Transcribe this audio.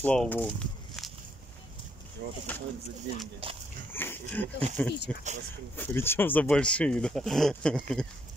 Слава богу. Его покупают за деньги. Причем за большие, да.